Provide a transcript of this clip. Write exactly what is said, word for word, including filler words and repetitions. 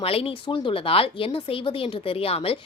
மழைநீர் சூழ்ந்துள்ளதால் என்ன செய்வது என்று தெரியாமல்.